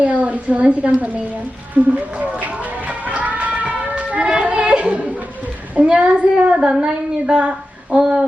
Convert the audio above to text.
우리 좋은 시간 보내요. 사랑해. 안녕하세요, 나나입니다.